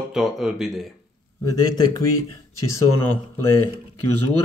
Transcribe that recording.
Sotto il bidet. Vedete, qui ci sono le chiusure.